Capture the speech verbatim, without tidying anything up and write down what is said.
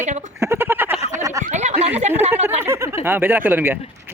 ಹಾಂ, ಬೇಜಾರಾಗ್ತಿಲ್ಲ ನಿಮಗೆ?